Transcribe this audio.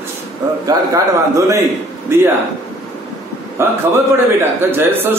કાઢ કાઢ, વાંધો નહીં દિયા. હા, ખબર પડે બેટા કે જયેશ સર.